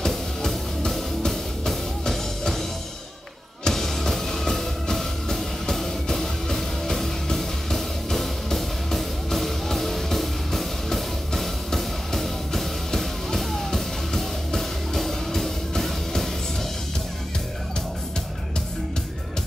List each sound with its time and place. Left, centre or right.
0.0 s music: centre
3.6 s music: centre